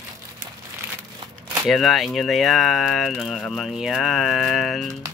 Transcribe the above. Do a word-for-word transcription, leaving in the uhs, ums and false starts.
Yan na, inyo na yan, mga kamangyan.